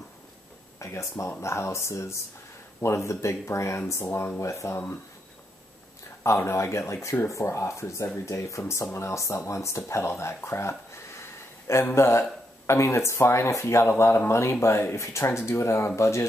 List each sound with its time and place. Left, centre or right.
0.7 s speech: left
6.2 s speech: left